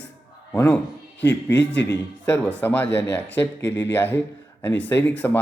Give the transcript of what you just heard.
म्हणून ही PhD सर्व समाजाने ॲक्सेप्ट केलेली आहे आणि सैनिक समाज.